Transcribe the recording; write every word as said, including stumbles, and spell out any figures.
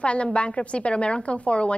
File ng bankruptcy pero meron kang four oh one.